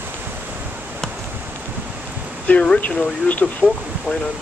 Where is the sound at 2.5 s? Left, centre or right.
Left.